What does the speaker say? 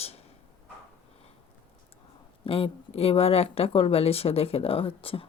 এবার একটা কোলবালিশও দেখে দেওয়া হচ্ছে।